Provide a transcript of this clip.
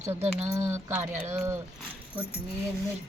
धनं, कारळं, कोथमीर, मिरची.